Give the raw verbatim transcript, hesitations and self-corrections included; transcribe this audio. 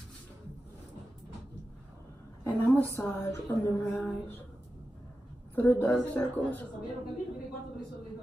And I massage under my eyes for the dark circles.